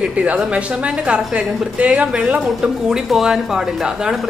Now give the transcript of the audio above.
കിട്ടിയത്. അത് measurement correct ആയിരിക്കണം. പ്രത്യേകം വെള്ളം ഒട്ടും കൂടി പോകാൻ പാടില്ല. അതാണ്.